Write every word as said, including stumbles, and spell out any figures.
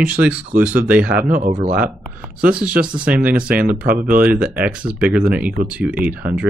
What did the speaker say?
Mutually exclusive, they have no overlap. So this is just the same thing as saying the probability that x is bigger than or equal to eight hundred.